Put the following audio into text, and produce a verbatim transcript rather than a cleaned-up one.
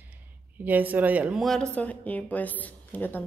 Ya es hora de almuerzo y pues yo también.